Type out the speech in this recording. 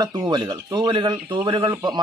തൂവലുകൾ.